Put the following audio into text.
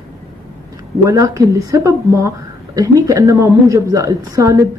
ولكن لسبب ما هني كأنما موجب زائد سالب.